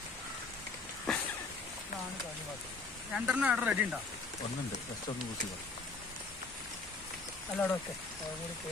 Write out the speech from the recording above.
ഇതാണ് കാളിവാസൽ. രണ്ടെണ്ണം അവിടെ റെഡി ഉണ്ടോ? ഒന്നുണ്ട്, ജസ്റ്റ് ഒന്ന് കൂട്ടി. അല്ല, അവിടെ ഒക്കെ.